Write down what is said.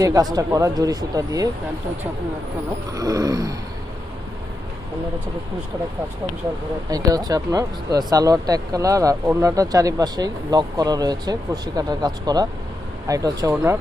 কাজটা করা জরি সুতা দিয়ে। প্যান্টটা হচ্ছে আপনার এক কালার, ওড়নাটা হচ্ছে ক্রুশ কাটার কাজ করা, বিশাল বড় একটা। এটা হচ্ছে আপনার সালোয়ারটা এক কালার, আর ওড়নাটা চারিপাশেই লক করা রয়েছে, কুর্সি কাটার কাজ করা। আর এটা হচ্ছে ওড়নার।